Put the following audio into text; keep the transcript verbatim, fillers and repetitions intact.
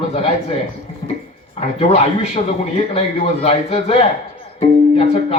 जगायचंय आणि तेवढं आयुष्य जगून एक ना एक दिवस जायचंच आहे. याचं.